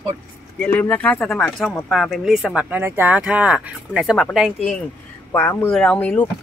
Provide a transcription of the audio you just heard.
อย่าลืมนะคะจะสมัครช่องหมอปลาแฟมิลี่สมัครได้นะจ๊ะถ้าคนไหนสมัครไม่ได้จริงๆขวามือเรามีรูป